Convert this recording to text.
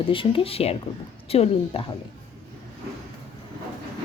সঙ্গে শেয়ার করব। চলুন তাহলে।